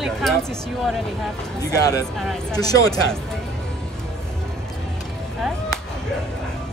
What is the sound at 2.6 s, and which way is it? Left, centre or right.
Speech, centre.